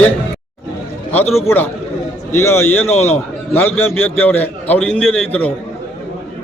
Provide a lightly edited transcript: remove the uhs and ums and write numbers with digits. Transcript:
ಆದರೂ ಕೂಡ ಈಗ ಏನು ನಾಲ್ಕನೇ ಅಭ್ಯರ್ಥಿ ಅವರೇ, ಅವ್ರ ಹಿಂದೆನೇ ಇದ್ದರು ಅವರು.